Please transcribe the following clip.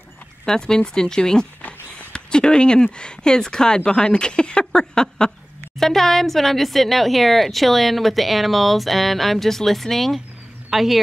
That's Winston chewing in his cud behind the camera. Sometimes when I'm just sitting out here chilling with the animals and I'm just listening, I hear